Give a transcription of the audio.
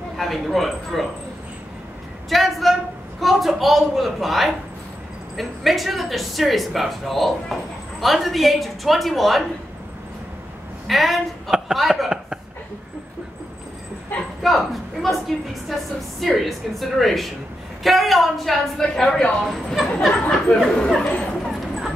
Having the royal throne. Chancellor, call to all who will apply, and make sure that they're serious about it all, under the age of 21, and of high birth. Come, we must give these tests some serious consideration. Carry on, Chancellor, carry on.